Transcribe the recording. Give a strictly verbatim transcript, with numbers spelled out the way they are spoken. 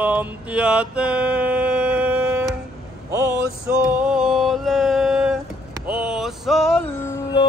Tiate, o sole, o sole.